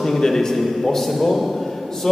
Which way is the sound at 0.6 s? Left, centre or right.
Centre.